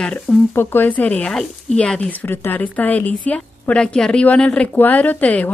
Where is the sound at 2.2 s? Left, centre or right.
Left.